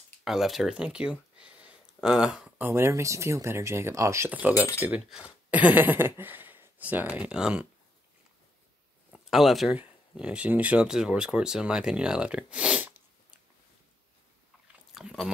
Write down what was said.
I left her. Thank you. Oh, whatever makes you feel better, Jacob. Oh, shut the fuck up, stupid. Sorry. I left her. You know, she didn't show up to divorce court, so in my opinion, I left her. I'm